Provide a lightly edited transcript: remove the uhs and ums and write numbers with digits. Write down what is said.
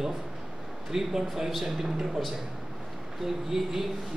Of 3.5 centimetre per second. तो ये एक